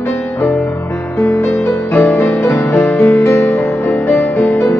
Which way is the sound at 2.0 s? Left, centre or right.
Left.